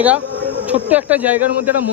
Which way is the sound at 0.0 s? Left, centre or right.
Centre.